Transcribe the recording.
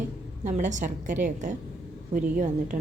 നമ്മുടെ ശർക്കരയൊക്കെ ഉരുകി വന്നിട്ടുണ്ട്.